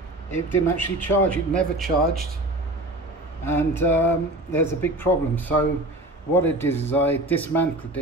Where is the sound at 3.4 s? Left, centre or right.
Centre.